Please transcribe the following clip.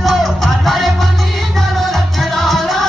तारे पनी।